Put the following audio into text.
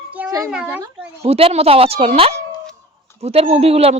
ভূতের মতো আওয়াজ করে না, ভূতের মুভিগুলোর।